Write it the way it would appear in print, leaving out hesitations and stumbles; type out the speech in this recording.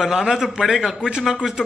बनाना तो पड़ेगा कुछ ना कुछ तो।